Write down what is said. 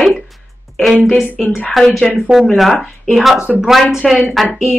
In this IntelliGel formula, it helps to brighten and